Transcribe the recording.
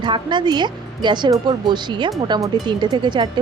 ঢাকনা দিয়ে গ্যাসের ওপর বসিয়ে মোটামুটি 3টে থেকে 4টে।